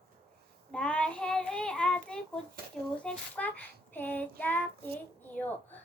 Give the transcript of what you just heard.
라헬의 아들 곧 요셉과 베냐민이요.